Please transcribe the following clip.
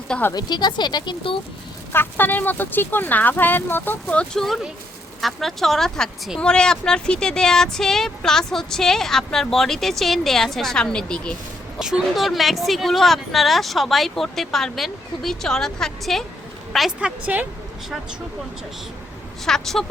হবে, ঠিক আছে? এটা কিন্তু কাফতানের মতো চিকন না, আভায়ের মতো প্রচুর আপনার চড়া থাকছে। কোমরে আপনার ফিতে দেয়া আছে, প্লাস হচ্ছে আপনার বডিতে চেন দেয়া আছে সামনের দিকে। সুন্দর ম্যাক্সিগুলো আপনারা সবাই পরতে পারবেন, খুবই চড়া থাকছে। প্রাইস থাকছে 750। 700।